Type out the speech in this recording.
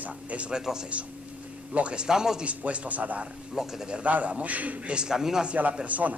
Es retroceso. Lo que estamos dispuestos a dar, lo que de verdad damos, es camino hacia la persona.